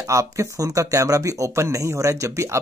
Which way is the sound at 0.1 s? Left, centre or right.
Right.